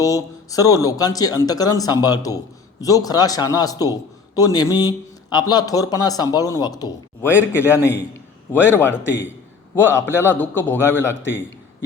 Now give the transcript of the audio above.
तो सर्व लोकांचे अंतःकरण सांभाळतो. जो खरा शहाणा असतो तो नेहमी आपला थोरपणा सांभाळून वागतो. वैर केल्याने वैर वाढते व आपल्याला दुःख भोगावे लागते.